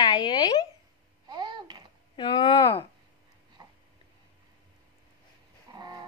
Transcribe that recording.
आयो है। अँ।